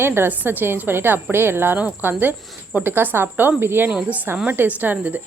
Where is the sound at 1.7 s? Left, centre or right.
Right.